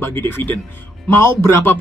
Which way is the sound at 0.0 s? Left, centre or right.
Left.